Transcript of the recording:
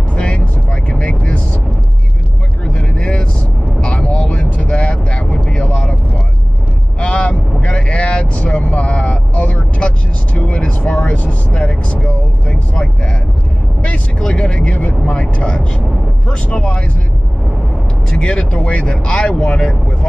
Things. If I can make this even quicker than it is, I'm all into that. That would be a lot of fun. We're going to add some other touches to it as far as aesthetics go, things like that. Basically going to give it my touch, personalize it to get it the way that I want it with